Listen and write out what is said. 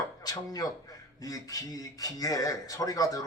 청력, 이 귀에 소리가 들어.